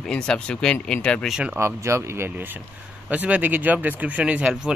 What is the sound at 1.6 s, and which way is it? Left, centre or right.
Speech, right.